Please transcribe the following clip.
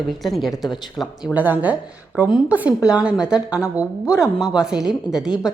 வீட்டில் நீங்கள் எடுத்து வச்சுக்கலாம். இவ்வளோதாங்க, ரொம்ப சிம்பிளான மெத்தட். ஆனால் ஒவ்வொரு அமாவாசையிலையும் இந்த தீப